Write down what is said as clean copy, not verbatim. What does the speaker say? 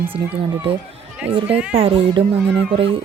കണ്ടിട്ട് ഇവരുടെ പരേഡും അങ്ങനെ കുറേ.